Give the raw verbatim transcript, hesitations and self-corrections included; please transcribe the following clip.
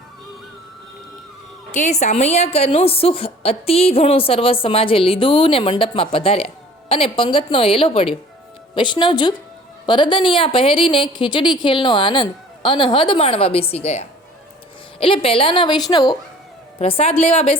કે સામૈયાકરનું સુખ અતિ ઘણું સર્વ સમાજે લીધું ને મંડપમાં પધાર્યા અને પંગતનો હેલો પડ્યો. વૈષ્ણવ જૂથ પરદનિયા પહેરીને ખીચડી ખેલનો આનંદ અનહદ માણવા બેસી ગયા. એટલે પહેલાંના વૈષ્ણવો પ્રસાદ લેવા બેસે.